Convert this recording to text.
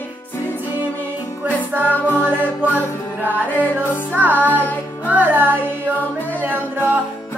Stringimi, quest'amore può durare, lo sai. Ora io me ne andrò.